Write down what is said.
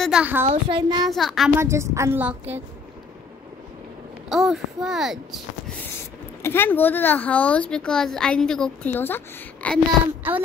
To the house right now, so I'ma just unlock it. Oh fudge. I can't go to the house because I need to go closer. And I would